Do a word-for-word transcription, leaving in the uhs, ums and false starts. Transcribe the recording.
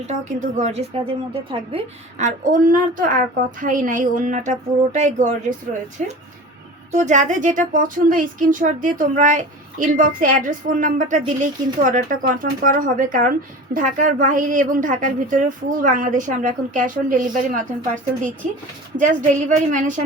কিন্তু গর্জেস কাজের মধ্যে থাকবে। আর ওড়নার তো আর কথাই নাই, ওড়নাটা পুরোটাই গর্জেস রয়েছে। তো যাদের যেটা পছন্দ, স্ক্রিনশট দিয়ে তোমরা ইনবক্সে অ্যাড্রেস, ফোন নাম্বারটা দিলেই কিন্তু অর্ডারটা কনফার্ম করা হবে। কারণ ঢাকার বাইরে এবং ঢাকার ভিতরে ফুল বাংলাদেশে আমরা এখন ক্যাশ অন ডেলিভারির মাধ্যমে পার্সেল দিচ্ছি। জাস্ট ডেলিভারি ম্যানের।